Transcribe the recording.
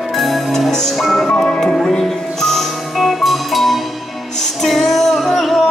Dusk cooperates. Still.